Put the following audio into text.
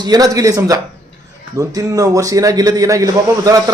येणाच गेले समजा, 2-3 वर्ष येणार गेले तर येणार गेले बाबा जरा.